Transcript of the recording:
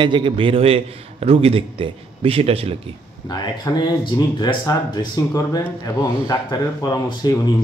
যে বের হয়ে রুগী দেখতে, বিষয়টা আসলে কি? না, এখানে যিনি ড্রেসার ড্রেসিং করবেন এবং ডাক্তারের পরামর্শেই উনি।